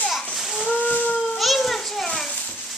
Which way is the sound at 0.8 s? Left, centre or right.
Left.